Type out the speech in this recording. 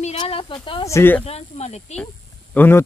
Mira las patadas sí. En su maletín. Uno.